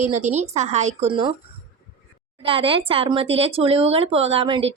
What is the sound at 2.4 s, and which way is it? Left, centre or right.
A woman's voice, right.